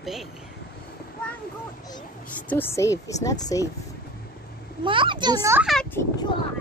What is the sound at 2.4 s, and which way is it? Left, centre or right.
Speech, centre.